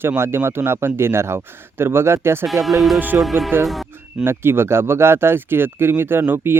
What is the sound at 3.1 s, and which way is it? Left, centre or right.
Speech, centre.